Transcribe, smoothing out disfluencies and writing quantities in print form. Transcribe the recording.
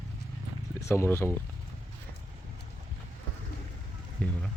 समोर समोर हे बघा.